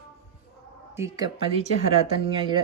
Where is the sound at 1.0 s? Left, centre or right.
Centre.